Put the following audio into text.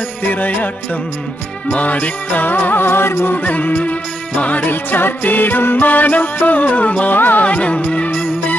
തിറയാട്ടം മാറിക്കാർമുഖം മാറിൽ ചാത്തിടും മാനം പൂമാനം.